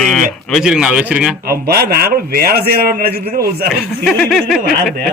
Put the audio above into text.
வச்சிருங்க, அதை வச்சிருங்க. அவன் நான் கூட வேலை செய்யறவன் நினைச்சிட்டு இருக்கேன். ஒரு.